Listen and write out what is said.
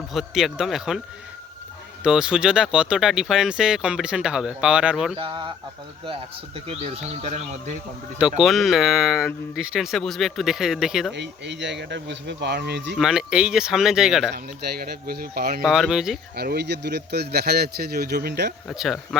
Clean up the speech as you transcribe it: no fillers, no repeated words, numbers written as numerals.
ভর্তি একদম এখন। তো সূর্যদা, কতটা ডিফারেন্সে কম্পিটিশনটা হবে পাওয়ার আর বর্ন? আপাতত 100 থেকে 150 মিটারের মধ্যে কম্পিটিশন। তো কোন ডিস্টেন্সে বসবে একটু দেখিয়ে দাও। এই জায়গাটায় বসবে পাওয়ার মিউজিক। মানে এই যে সামনের জায়গাটা, সামনের জায়গাটায় বসবে power power music. আর ওই যে দূরের তো দেখা যাচ্ছে যে ওই জমিটা। আচ্ছা।